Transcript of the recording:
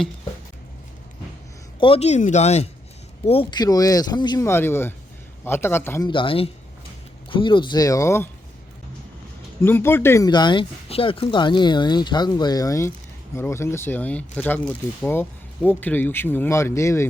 꼬지입니다. 5kg에 30마리 왔다 갔다 합니다. 구이로 드세요. 눈볼대입니다. 씨알 큰 거 아니에요. 작은 거예요. 이러고 생겼어요. 더 작은 것도 있고 5kg 66마리 내외.